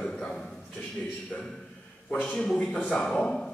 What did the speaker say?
tam wcześniejszy ten, właściwie mówi to samo.